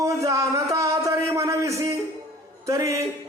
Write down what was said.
जाणता तरी मनविसी तरी.